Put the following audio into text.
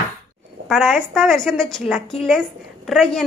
Para esta versión de chilaquiles,